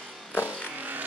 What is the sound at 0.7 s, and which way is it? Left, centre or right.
Music, right.